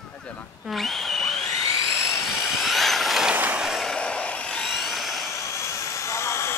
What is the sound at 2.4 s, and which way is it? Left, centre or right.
Vehicle, centre.